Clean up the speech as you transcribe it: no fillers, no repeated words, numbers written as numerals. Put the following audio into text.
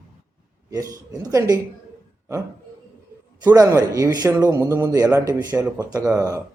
Yes, ఎందుకండి? చూడాలి మరి ఈ విషయంలో ముందు ముందు ఎలాంటి విషయాలు కొత్తగా.